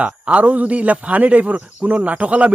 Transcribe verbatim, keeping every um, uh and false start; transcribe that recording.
আরও যদি ইলা ফানি টাইপের কোনো নাটকালা।